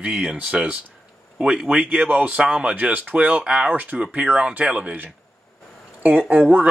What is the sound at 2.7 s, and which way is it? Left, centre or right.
Speech, right.